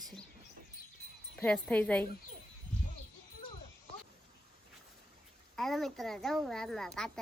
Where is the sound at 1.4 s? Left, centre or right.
Centre.